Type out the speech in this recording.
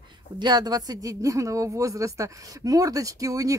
Для 20-дневного возраста. Мордочки у них.